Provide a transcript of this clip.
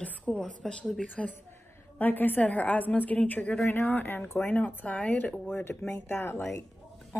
To school, especially because, like I said, her asthma is getting triggered right now, and going outside would make that like